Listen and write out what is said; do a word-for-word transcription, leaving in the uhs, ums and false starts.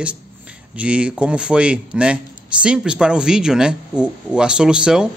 De como foi, né, simples para o vídeo, né, o, o, a solução.